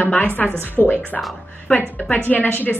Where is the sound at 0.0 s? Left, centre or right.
Left.